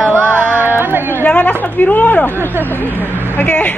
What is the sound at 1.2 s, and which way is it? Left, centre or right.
A woman's voice, left.